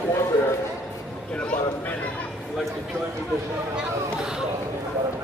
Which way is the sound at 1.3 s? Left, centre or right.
Left.